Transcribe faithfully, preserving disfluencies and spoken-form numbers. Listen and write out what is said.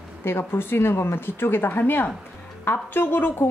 내가 볼 수 있는 것만 뒤쪽에다 하면 앞쪽으로 공